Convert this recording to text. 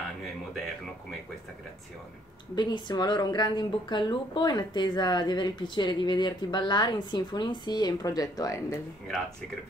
E moderno come questa creazione. Benissimo, allora un grande in bocca al lupo, in attesa di avere il piacere di vederti ballare in Symphony in C e in Progetto Handel. Grazie.